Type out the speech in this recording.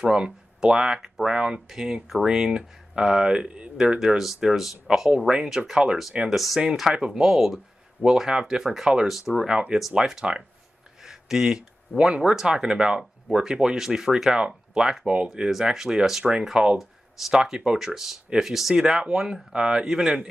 From black, brown, pink, green, there's a whole range of colors, and the same type of mold will have different colors throughout its lifetime. The one we're talking about, where people usually freak out, black mold, is actually a strain called Stachybotrys. If you see that one, even